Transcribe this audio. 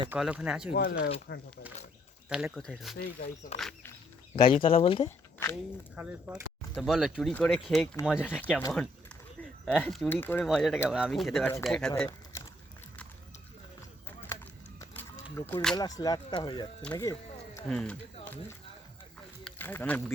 Call ওখানে আছে ওইদিকে? কল ওখানে ঢোকা যাবে না। তাহলে কোথায় ঢোকা? সেই গাড়ি চলা। গাজীতলা বলতে? সেই খালের পাশ। তো বলো, চুরি করে খেয়ে মজাটা কেমন? হ্যাঁ, চুরি করে মজাটা কেমন? আমি খেতে পারছি না এক হাতে। দুপুরবেলা স্ল্যাবটা হয়ে যাচ্ছে নাকি? হুম। মানে।